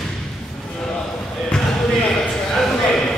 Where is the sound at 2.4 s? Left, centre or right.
Centre.